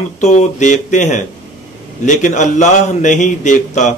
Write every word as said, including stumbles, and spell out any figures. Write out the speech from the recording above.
तो देखते हैं लेकिन अल्लाह नहीं देखता।